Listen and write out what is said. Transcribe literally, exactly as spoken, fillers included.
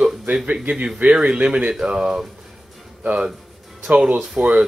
They give you very limited uh, uh, totals for.